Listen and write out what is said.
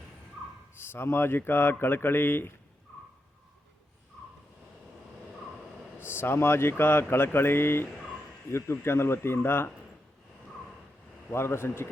ಸಾಮಾಜಿಕ ಕಳಕಳಿ, ಸಾಮಾಜಿಕ ಕಳಕಳಿ ಯೂಟ್ಯೂಬ್ ಚಾನಲ್ ವತಿಯಿಂದ ವಾರದ ಸಂಚಿಕೆ.